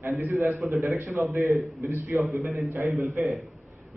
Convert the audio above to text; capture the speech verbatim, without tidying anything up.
And this is as per the direction of the Ministry of Women and Child Welfare.